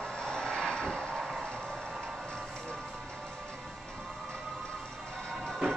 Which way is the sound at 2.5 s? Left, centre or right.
Centre.